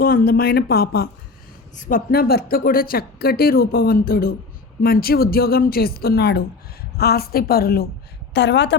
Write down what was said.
అందమైన పాప. స్వప్న భర్త కూడా చక్కటి రూపవంతుడు. మంచి ఉద్యోగం చేస్తున్నాడు. ఆస్తిపరులు. తర్వాత.